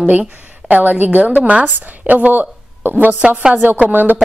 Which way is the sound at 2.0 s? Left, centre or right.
Right.